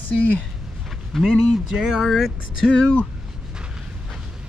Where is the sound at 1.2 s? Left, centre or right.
Centre.